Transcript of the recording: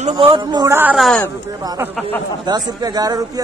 आलू बहुत मुड़ा रहा है, 10 रुपये 11 रुपये।